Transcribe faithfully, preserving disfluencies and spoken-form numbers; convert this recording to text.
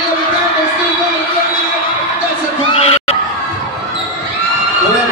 That's a power.